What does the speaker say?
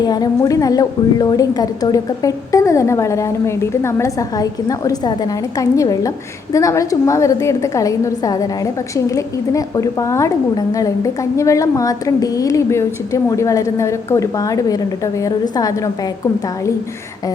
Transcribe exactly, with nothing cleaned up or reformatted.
ചെയ്യാനും മുടി നല്ല ഉള്ളോടെയും കരുത്തോടെയും ഒക്കെ പെട്ടെന്ന് തന്നെ വളരാനും വേണ്ടിയിട്ട് നമ്മളെ സഹായിക്കുന്ന ഒരു സാധനമാണ് കഞ്ഞിവെള്ളം. ഇത് നമ്മൾ ചുമ്മാ വെറുതെ എടുത്ത് കളയുന്ന ഒരു സാധനമാണ്. പക്ഷേങ്കിൽ ഇതിന് ഒരുപാട് ഗുണങ്ങളുണ്ട്. കഞ്ഞിവെള്ളം മാത്രം ഡെയിലി ഉപയോഗിച്ചിട്ട് മുടി വളരുന്നവരൊക്കെ ഒരുപാട് പേരുണ്ട് കേട്ടോ. വേറൊരു സാധനവും പാക്കും താളിയും.